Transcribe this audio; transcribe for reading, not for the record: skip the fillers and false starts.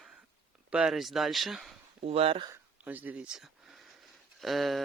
Перець далі, уверх. Ось дивіться.